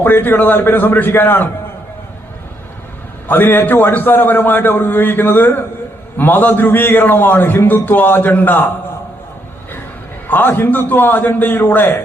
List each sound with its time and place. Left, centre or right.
0.0 s a man's voice: left
3.2 s a man's voice: left
10.2 s a man's voice: left